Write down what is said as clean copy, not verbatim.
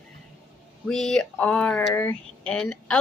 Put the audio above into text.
We are in